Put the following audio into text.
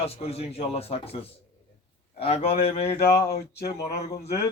কাজ করেছি, ইনশাল্লাহ সাকসেস। এখন এই মেয়েটা হচ্ছে মনোহরগঞ্জের।